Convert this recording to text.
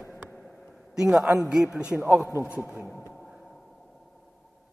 Dinge angeblich in Ordnung zu bringen.